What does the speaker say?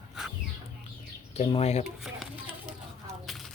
จักหน่อยครับ